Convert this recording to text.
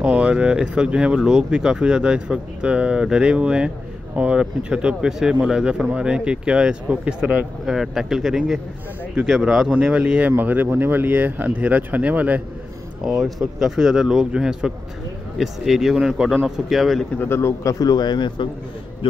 और इस वक्त जो है वो लोग भी काफ़ी ज़्यादा इस वक्त डरे हुए हैं और अपनी छतों पे से मुलाहिज़ा फरमा रहे हैं कि क्या इसको किस तरह टैकल करेंगे, क्योंकि अब रात होने वाली है, मगरिब होने वाली है, अंधेरा छाने वाला है। और इस वक्त काफ़ी ज़्यादा लोग जो हैं इस वक्त इस एरिया को उन्होंने कॉर्डन ऑफ तो किया हुआ है, लेकिन ज़्यादा लोग, काफ़ी लोग आए हुए हैं इस वक्त जो।